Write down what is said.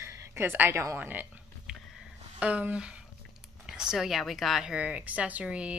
Because I don't want it. So yeah, we got her accessories.